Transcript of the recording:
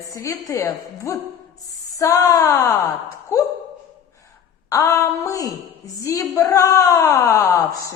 Цвіте в садку, а ми, зібравши.